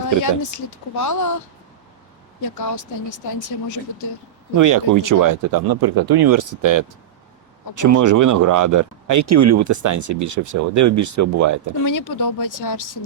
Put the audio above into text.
Відкрита? Я не слідкувала, яка остання станція може бути. Ну, як ви відчуваєте там, наприклад, університет, чи може Виноградар? А які ви любите станції більше всього? Де ви більше всього буваєте? Ну, мені подобається Арсенал.